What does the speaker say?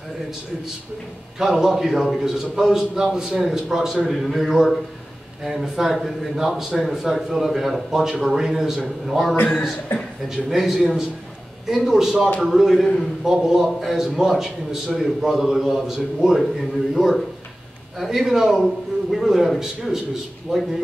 It's kind of lucky though, because it's opposed, notwithstanding its proximity to New York, and the fact that, and notwithstanding the fact Philadelphia had a bunch of arenas and armories and gymnasiums, indoor soccer really didn't bubble up as much in the city of brotherly love as it would in New York. Even though we really have an excuse, because like New